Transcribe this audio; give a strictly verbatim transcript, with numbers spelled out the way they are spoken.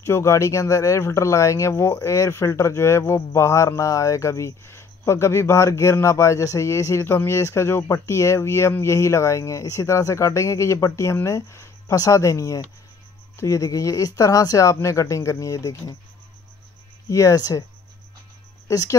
जो गाड़ी के अंदर एयर फिल्टर लगाएंगे वो एयर फिल्टर जो है वो बाहर ना आए, कभी पर कभी बाहर गिर ना पाए जैसे ये, इसीलिए तो हम ये इसका जो पट्टी है ये हम यही लगाएंगे। इसी तरह से काटेंगे कि ये पट्टी हमने फंसा देनी है। तो ये देखिए, ये इस तरह से आपने कटिंग करनी है। ये देखें, ये ऐसे इसके।